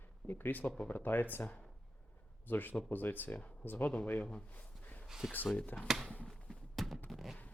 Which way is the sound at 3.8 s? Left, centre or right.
Left.